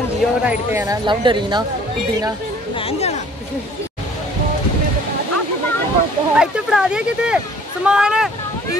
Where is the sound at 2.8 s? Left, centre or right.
Left.